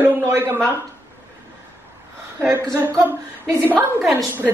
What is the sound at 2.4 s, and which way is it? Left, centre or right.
Speech, right.